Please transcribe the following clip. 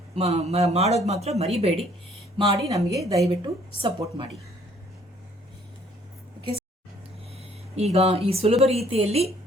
ಮಾಡೋದು ಮಾತ್ರ ಮರಿಬೇಡಿ. ಮಾಡಿ ನಮಗೆ ದಯವಿಟ್ಟು ಸಪೋರ್ಟ್ ಮಾಡಿ. ಓಕೆ, ಈಗ ಈ ಸುಲಭ ರೀತಿಯಲ್ಲಿ.